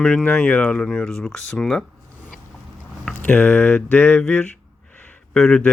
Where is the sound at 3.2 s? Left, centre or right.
Left.